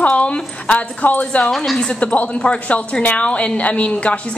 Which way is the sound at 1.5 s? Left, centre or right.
Centre.